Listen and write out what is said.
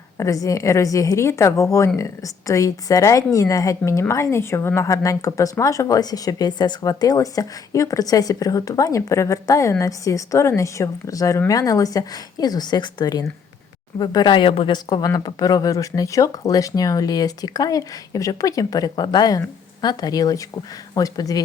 Розігріта, вогонь стоїть середній, не геть мінімальний, щоб воно гарненько просмажувалося, щоб яйце схватилося. І в процесі приготування перевертаю на всі сторони, щоб зарум'янилося із усіх сторін. Вибираю обов'язково на паперовий рушничок, лишня олія стікає і вже потім перекладаю на тарілочку. Ось подивіться.